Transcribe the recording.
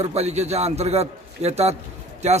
नगरपालिकेच्या अंतर्गत येतात. त्या.